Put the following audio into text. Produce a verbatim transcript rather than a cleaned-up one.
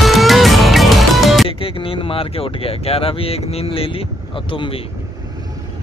एक एक नींद मार के उठ गया। क्यारा भी एक नींद ले ली और तुम भी।